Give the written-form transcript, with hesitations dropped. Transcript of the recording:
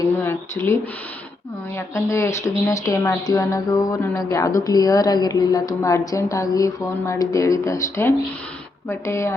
ಇನ್ನೂ ಆ್ಯಕ್ಚುಲಿ. ಯಾಕಂದರೆ ಎಷ್ಟು ದಿನ ಸ್ಟೇ ಮಾಡ್ತೀವಿ ಅನ್ನೋದು ನನಗೆ ಯಾವುದೂ ಕ್ಲಿಯರ್ ಆಗಿರಲಿಲ್ಲ. ತುಂಬ ಅರ್ಜೆಂಟಾಗಿ ಫೋನ್ ಮಾಡಿದ್ದು ಹೇಳಿದ್ದಷ್ಟೇ. ಬಟ್.